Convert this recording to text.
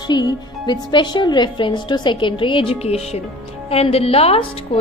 3 with special reference to secondary education. And the last